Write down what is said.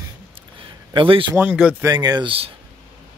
At least one good thing is